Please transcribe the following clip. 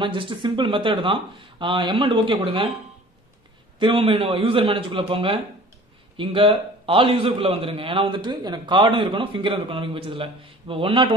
Just simple method தான். M and okay கொடுங்க. திரும்ப யூசர் மேனேஜுக்குள்ளே போங்க. இங்கே ஆல் யூசருக்குள்ளே வந்துருங்க. ஏன்னா வந்துட்டு எனக்கு கார்டும் இருக்கணும், ஃபிங்கரும் இருக்கணும் அப்படிங்கிற பட்சத்தில் இப்போ 101.